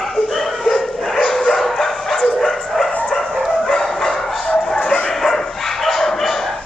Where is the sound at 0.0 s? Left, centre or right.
Centre.